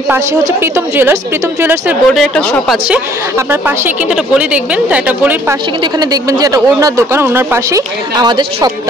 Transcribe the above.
পাশে হচ্ছে প্রীতম জুয়েলার্স, প্রীতম জুয়েলার্সের বোর্ডের একটা শপ আছে। আপনার পাশে কিন্তু একটা গলি দেখবেন, তা একটা গলির পাশে কিন্তু এখানে দেখবেন যে একটা ওড়নার দোকান, ওড়নার পাশেই আমাদের শপটা।